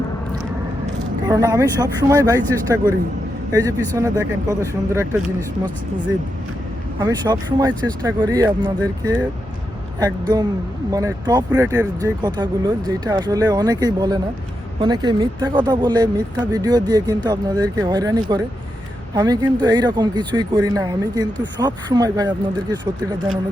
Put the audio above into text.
কারণ আমি সব সময় ভাই চেষ্টা করি, এই যে পিছনে দেখেন কত সুন্দর একটা জিনিস মসজিদ, আমি সব সময় চেষ্টা করি আপনাদেরকে একদম মানে টপ রেটের যে কথাগুলো, যেটা আসলে অনেকেই বলে না, অনেকেই মিথ্যা কথা বলে মিথ্যা ভিডিও দিয়ে কিন্তু আপনাদেরকে হয়রানি করে। আমি কিন্তু এই রকম কিছুই করি না, আমি কিন্তু সব সময় ভাই আপনাদেরকে সত্যিটা জানানোর।